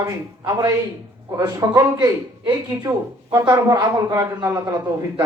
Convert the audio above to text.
আমরা এই সকলকেই এই কিছু কথার উপর আমল করার জন্য আল্লাহ তাআলা তৌফিক দান।